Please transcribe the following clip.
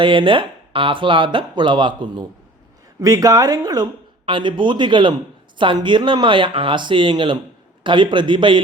ആഹ്ലാദം ഉളവാക്കുന്നു. വികാരങ്ങളും അനുഭൂതികളും സങ്കീർണമായ ആശയങ്ങളും കവിപ്രതിഭയിൽ.